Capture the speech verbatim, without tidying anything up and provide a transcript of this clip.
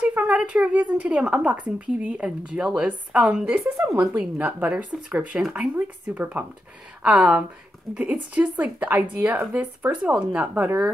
From Not a True Reviews, and today I'm unboxing P B and Jealous. Um, this is a monthly nut butter subscription. I'm like super pumped. Um, it's just like the idea of this. First of all, nut butter.